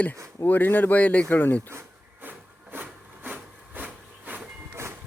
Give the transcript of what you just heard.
Original बैल कळून येतो.